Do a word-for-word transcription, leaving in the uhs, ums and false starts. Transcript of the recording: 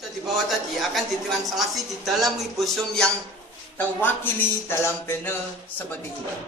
Di bawah tadi akan ditranslasi di dalam ribosom yang terwakili dalam banner seperti ini.